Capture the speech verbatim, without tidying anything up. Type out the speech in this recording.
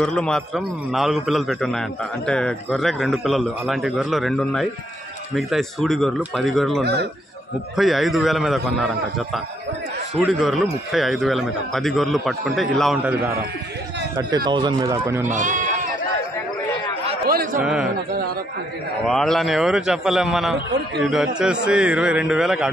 గొర్రెలు మాత్రం నాలుగు పిల్లలు పెట్టున్నాయంట. అంటే గొర్రెకి రెండు పిల్లలు, అలాంటి గొర్రెలు రెండు ఉన్నాయి. మిగతా సూడి గొర్రెలు పది గొర్రెలు ఉన్నాయి. ముప్పై ఐదు వేల మీద కొన్నారంట జత. సూడి గొర్రెలు ముప్పై ఐదు వేల మీద, పది గొర్రెలు పట్టుకుంటే ఇలా ఉంటుంది బేరం. థర్టీ థౌజండ్ మీద కొని ఉన్నారు. వాళ్ళని ఎవరు చెప్పలేం మనం. ఇది వచ్చేసి ఇరవై రెండు వేలకు.